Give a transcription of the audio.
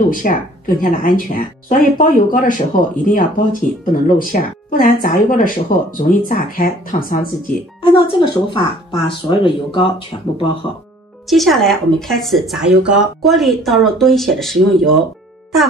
露馅儿，更加的安全。所以包油糕的时候一定要包紧，不能露馅儿，不然炸油糕的时候容易炸开，烫伤自己。按照这个手法，把所有的油糕全部包好。接下来我们开始炸油糕，锅里倒入多一些的食用油，大